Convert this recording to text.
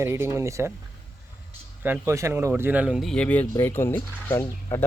Reading ఉంది sir. Front position కూడా original ఉంది. ఏబిఎస్ బ్రేక్ ఉంది. ఫ్రంట్ అడ్డ.